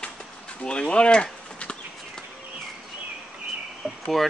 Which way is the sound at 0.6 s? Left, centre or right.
Centre.